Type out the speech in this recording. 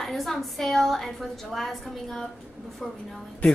And it was on sale, and 4th of July is coming up before we know it.